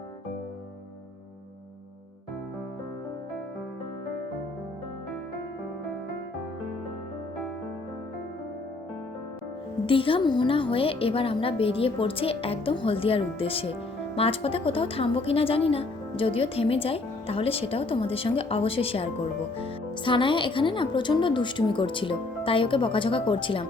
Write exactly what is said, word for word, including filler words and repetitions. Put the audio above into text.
দীঘা মোহনা হয়ে এবার আমরা বেরিয়ে পড়ছি একদম হলদিয়ার উদ্দেশ্যে। মাঝপথে কোথাও থামবো কিনা জানি না, যদিও থেমে যাই তাহলে সেটাও তোমাদের সঙ্গে অবশ্যই শেয়ার করব। সানায়া এখানে না প্রচণ্ড দুষ্টুমি করছিল, তাই ওকে বকাঝকা করছিলাম।